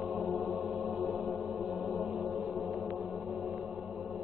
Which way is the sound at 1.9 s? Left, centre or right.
Centre.